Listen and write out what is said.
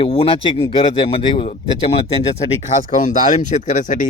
उन्हाची गरज आहे, म्हणजे त्याच्यामुळे त्यांच्यासाठी खास करून डाळिंब शेतकऱ्यासाठी.